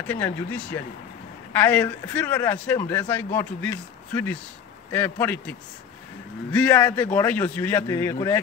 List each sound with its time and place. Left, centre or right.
0.0 s a man's voice: centre